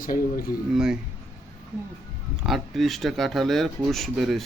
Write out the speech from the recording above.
নাই, 38টা কাঁঠালের কুশ বেরোইছে।